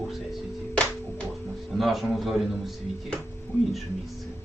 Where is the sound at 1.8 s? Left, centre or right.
Centre.